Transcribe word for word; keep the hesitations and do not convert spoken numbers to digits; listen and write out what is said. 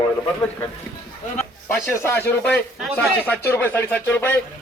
बदलायचे खाली. पाचशे, सहाशे रुपये, सहाशे, सातशे रुपये, साडेसातशे रुपये.